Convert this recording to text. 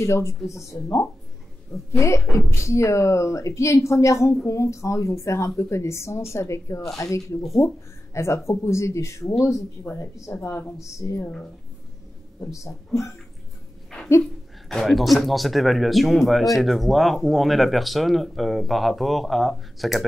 L'heure du positionnement. Ok. Et puis il y a une première rencontre, hein, où ils vont faire un peu connaissance avec le groupe. Elle va proposer des choses, et puis voilà, et puis ça va avancer comme ça. Voilà, et dans cette évaluation, on va essayer de voir où en est la personne par rapport à sa capacité.